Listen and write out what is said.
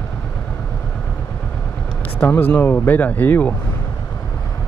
Estamos no Beira Rio.